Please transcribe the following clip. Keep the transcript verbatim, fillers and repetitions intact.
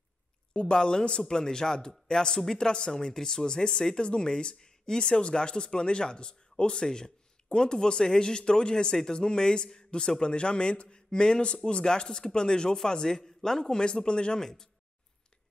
O balanço planejado é a subtração entre suas receitas do mês e seus gastos planejados, ou seja, quanto você registrou de receitas no mês do seu planejamento, menos os gastos que planejou fazer lá no começo do planejamento.